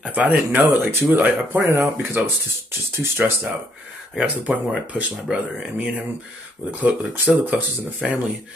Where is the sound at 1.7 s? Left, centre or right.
Right.